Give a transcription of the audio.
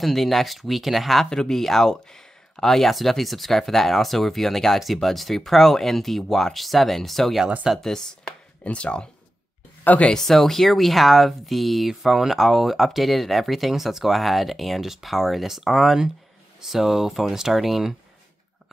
In the next week and a half, it'll be out. Yeah, so definitely subscribe for that, and also review on the Galaxy Buds 3 Pro and the Watch 7. So yeah, let's let this install. Okay, so here we have the phone all updated and everything, so let's go ahead and just power this on. So phone is starting.